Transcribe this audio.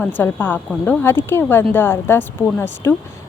ಒಂದು ಸ್ವಲ್ಪ ಹಾಕ್ಕೊಂಡು ಅದಕ್ಕೆ ಒಂದು ಅರ್ಧ ಸ್ಪೂನಷ್ಟು.